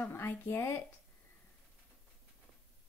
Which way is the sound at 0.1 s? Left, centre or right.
Left.